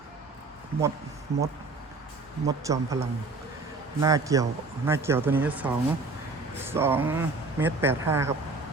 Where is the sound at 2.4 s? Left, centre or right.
Centre.